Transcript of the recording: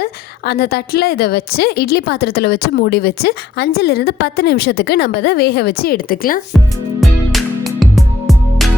அந்த தட்டில் இதை வச்சு இட்லி பாத்திரத்தில் வச்சு மூடி வச்சு 5லிருந்து 10 நிமிஷத்துக்கு நம்ம இதை வேக வச்சு எடுத்துக்கலாம்.